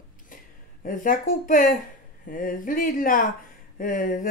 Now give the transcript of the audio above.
Zakupy z Lidla, ze